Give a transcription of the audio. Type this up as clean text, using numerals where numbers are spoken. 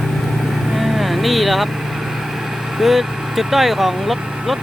นี่แหละครับ คือจุดด้อยของรถ